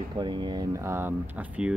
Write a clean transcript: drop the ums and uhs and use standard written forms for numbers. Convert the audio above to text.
Putting in a few.